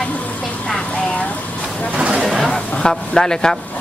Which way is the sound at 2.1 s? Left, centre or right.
Centre.